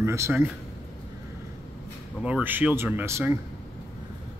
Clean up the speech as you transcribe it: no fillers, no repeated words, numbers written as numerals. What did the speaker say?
Missing. The lower shields are missing.